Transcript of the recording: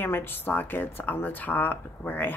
Damaged sockets on the top where I